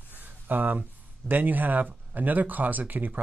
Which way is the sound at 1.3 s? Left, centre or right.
Right.